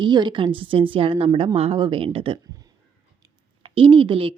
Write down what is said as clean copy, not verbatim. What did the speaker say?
ഈ ഒരു കൺസിസ്റ്റൻസിയാണ് നമ്മുടെ മാവ് വേണ്ടത്. ഇനി ഇതിലേക്ക്